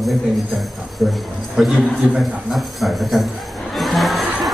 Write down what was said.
ไม่เคยมีแฟนคลับด้วยขอยืมแฟนคลับนับหน่อยแล้วกัน